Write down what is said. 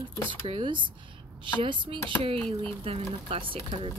The screws, just make sure you leave them in the plastic cover.